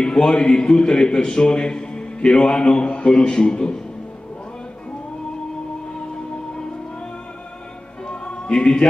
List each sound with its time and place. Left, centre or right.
0.0 s a sound: left
0.4 s a man's voice: left
8.1 s music: left